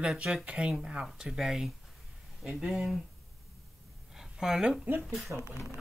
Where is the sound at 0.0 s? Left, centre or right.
Centre.